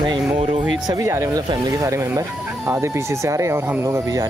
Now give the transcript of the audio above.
नहीं, मोर रोहित सभी जा रहे हैं, मतलब फैमिली के सारे मेंबर आधे पीछे से आ रहे हैं और हम लोग अभी जा रहे हैं।